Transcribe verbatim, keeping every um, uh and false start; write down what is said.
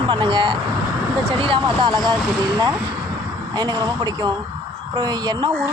பண்ணுங்கள். இந்த செடியெலாம் பார்த்தா அழகாக இருக்குது இல்லை? எனக்கு ரொம்ப பிடிக்கும். அப்புறம் என்ன ஊர்?